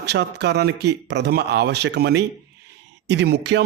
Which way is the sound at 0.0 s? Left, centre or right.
Right.